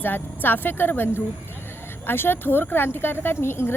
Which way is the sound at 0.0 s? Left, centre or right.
Left.